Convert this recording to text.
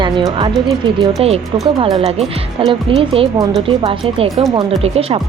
জানিও। আর যদি ভিডিওটা একটুকু ভালো লাগে তাহলে প্লিজ এই বন্ধুটির পাশে থেকেও বন্ধুটিকে।